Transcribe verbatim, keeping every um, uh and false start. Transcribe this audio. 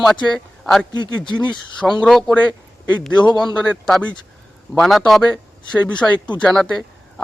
আছে আর কি কি জিনিস সংগ্রহ করে এই দেহবন্ধনের তাবিজ বানাতে হবে সেই বিষয়ে একটু জানাতে।